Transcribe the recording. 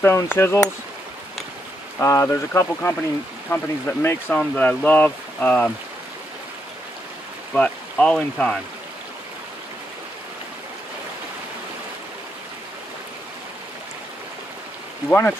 Stone chisels. There's a couple companies that make some that I love, but all in time. You want to